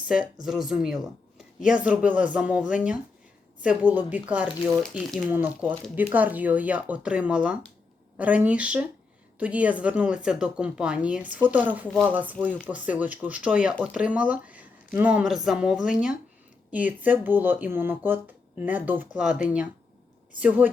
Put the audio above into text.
Все зрозуміло. Я зробила замовлення. Це було Бікардіо і Імунокод. Бікардіо я отримала раніше. Тоді я звернулася до компанії, сфотографувала свою посилочку, що я отримала, номер замовлення, і це було імунокод не до вкладення. Сьогодні.